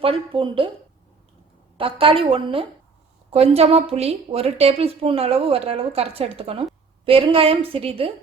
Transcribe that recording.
பல் பூண்டு, தக்காளி 1, கொஞ்சமாக புளி 1 டேபிள் ஸ்பூன் அளவு வர்ற அளவு கரைச்சி எடுத்துக்கணும். பெருங்காயம் சிறிது.